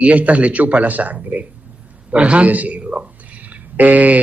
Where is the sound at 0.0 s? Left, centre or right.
Right.